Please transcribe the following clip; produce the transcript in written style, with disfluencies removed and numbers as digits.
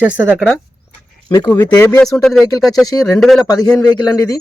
చేస్తుంది అక్కడ. మీకు విత్ ఏబిఎస్ ఉంటుంది. వెహికల్కి వచ్చేసి 2015 వెహికల్ అండి ఇది.